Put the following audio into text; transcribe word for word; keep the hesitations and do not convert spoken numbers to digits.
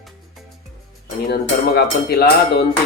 आणि नंतर मग आपण तिला दोन तीन.